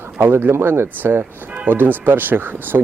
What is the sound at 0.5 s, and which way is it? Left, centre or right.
Speech, right.